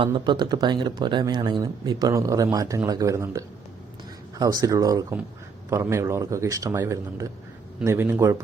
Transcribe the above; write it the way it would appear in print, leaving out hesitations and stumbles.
വന്നപ്പോൾ തൊട്ട് ഭയങ്കര പോരായ്മയാണെങ്കിലും ഇപ്പോൾ കുറേ മാറ്റങ്ങളൊക്കെ വരുന്നുണ്ട്. ഹൗസിലുള്ളവർക്കും പുറമേ ഉള്ളവർക്കൊക്കെ ഇഷ്ടമായി വരുന്നുണ്ട്. നെവിനും കുഴപ്പമില്ല.